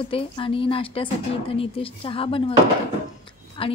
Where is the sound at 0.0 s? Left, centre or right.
Centre.